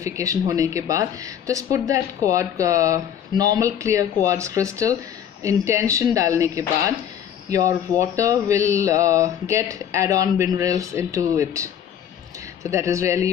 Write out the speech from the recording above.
Purification होने के बाद just put that normal clear quartz crystal. Intention डालने के बाद your water will get add on minerals into it. So that is really